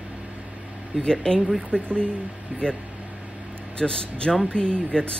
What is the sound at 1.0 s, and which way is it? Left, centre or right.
A man's voice, left.